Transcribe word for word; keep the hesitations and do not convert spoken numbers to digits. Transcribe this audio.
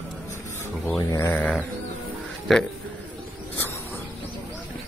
すごいね。で、